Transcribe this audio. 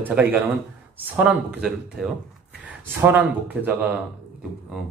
제가 얘기하는 건 선한 목회자를 뜻해요. 선한 목회자가.